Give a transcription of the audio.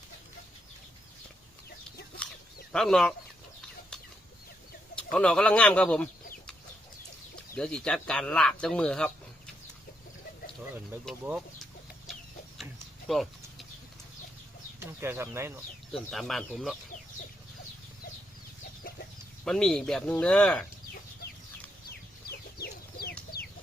ผักหนอก ผักหนอกกำลังงามครับผม เดี๋ยวสิจัดการลาบจังมือครับ เขาเอิ้นใบบัวบก โอ้ มันแก่ทำไหนเนาะ เติมตามบ้านผมเนาะ มันมีอีกแบบหนึ่งเด้อ